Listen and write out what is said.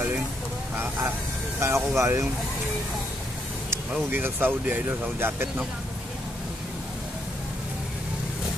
Galing. Saan ako galing? Ano, sa Saudi, idol, sa jacket, no?